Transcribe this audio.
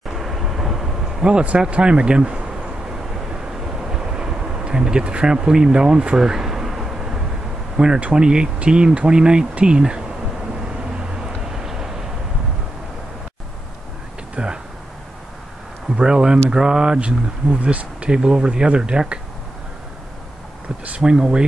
Well, it's that time again. Time to get the trampoline down for winter 2018-2019. Get the umbrella in the garage and move this table over the other deck. Put the swing away.